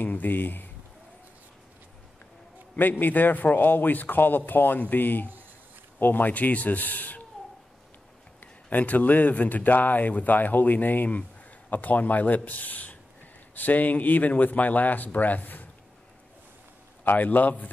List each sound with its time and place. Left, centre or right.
0.0 s speech: left
2.8 s speech: left
8.4 s speech: left
17.0 s speech: left